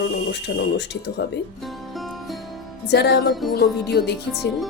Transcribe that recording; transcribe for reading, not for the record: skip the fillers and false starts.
অনুষ্ঠান অনুষ্ঠিত হবে। যারা আমার পুরনো ভিডিও দেখেছেন।